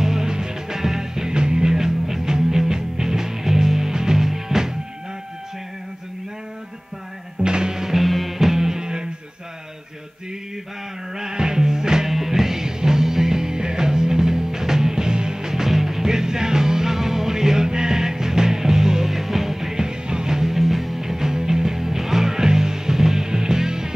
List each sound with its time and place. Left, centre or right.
0.0 s music: centre
7.4 s music: right
7.9 s music: centre
8.4 s music: centre
11.1 s music: right
12.1 s music: centre
20.5 s music: centre